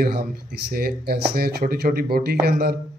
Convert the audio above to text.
हम इसे ऐसे छोटी छोटी बोटी के अंदर।